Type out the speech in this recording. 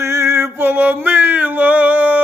Полонила.